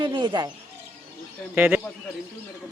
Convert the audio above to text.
নিয়ে যায়।